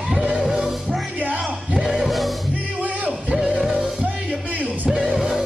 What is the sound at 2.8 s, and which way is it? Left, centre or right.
Music, right.